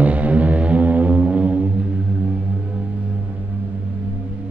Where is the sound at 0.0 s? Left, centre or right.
Right.